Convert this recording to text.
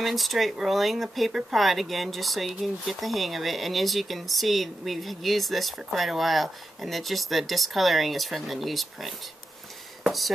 Demonstrate rolling the paper pot again just so you can get the hang of it. And as you can see, we've used this for quite a while, and that just the discoloring is from the newsprint. So